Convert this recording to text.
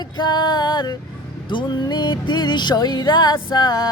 সরকার দুর্নীতির স্বৈরাচার।